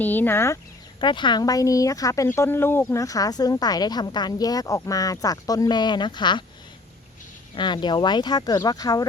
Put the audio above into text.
นี้นะ กระถางใบนี้นะคะเป็นต้นลูกนะคะ ซึ่งต่ายได้ทำการแยกออกมาจากต้นแม่นะคะ เดี๋ยวไว้ถ้าเกิดว่าเขา